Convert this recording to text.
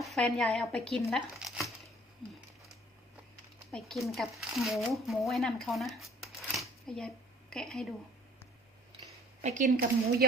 แฟนยายเอาไปกินแล้ว ไปกินกับหมูหมูไอ้นั่นเขานะ ยายแกะให้ดู ไปกินกับหมูย